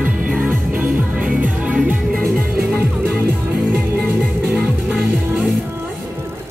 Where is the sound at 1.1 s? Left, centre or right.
Right.